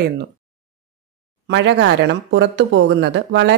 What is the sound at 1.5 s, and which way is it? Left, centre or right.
Speech, right.